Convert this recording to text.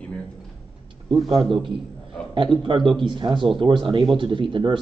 Utgard Loki. At Utgard Loki's castle, Thor is unable to defeat the nurse.